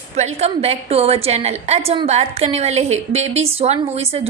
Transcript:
Welcome back to our channel. आज हम बात करने वाले हैं baby zone movie से।